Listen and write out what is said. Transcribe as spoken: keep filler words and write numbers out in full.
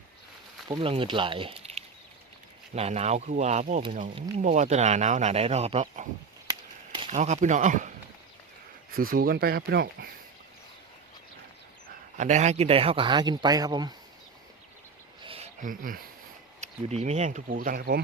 ผมละงึดหลาย หน้าหนาวคือว่าพ่อพี่น้องบ่ว่าแต่หน้าหนาวหน้าใดเนาะครับเนาะ เอาครับพี่น้องเอา สู้ๆกันไปครับพี่น้อง อันใดหากินใดเฮาก็หากินไปครับผม อืมๆอยู่ดีไม่แห้งทุกผู้ตังครับผม